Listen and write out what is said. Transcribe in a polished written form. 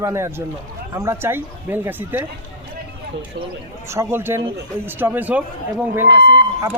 বানানোর জন্য। আমরা চাই বেলগাছিতে সকল ট্রেন স্টপেজ হোক এবং বেলগাছির।